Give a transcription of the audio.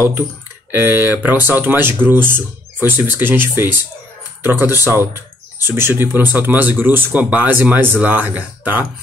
Para um salto mais grosso. Foi o serviço que a gente fez. Troca do salto. Substituir por um salto mais grosso com a base mais larga, tá?